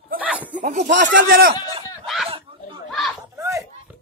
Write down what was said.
Manku fast चल जरा।